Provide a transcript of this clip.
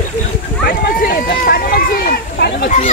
Paano mag-swim? Paano mag-swim? Paano mag-swim?